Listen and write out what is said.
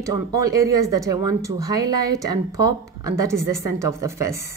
On all areas that I want to highlight and pop, and that is the center of the face.